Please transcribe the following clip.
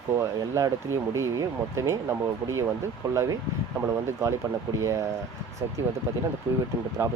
எல்லா இடத்துலையும் முடியையும் மொத்தமே நம்ம முடியை வந்து ஃபுல்லாகவே நம்மளை வந்து காலி பண்ணக்கூடிய சக்தி வந்து பார்த்திங்கன்னா இந்த புழுவெட்டுன்ற ப்ராப்ளம்.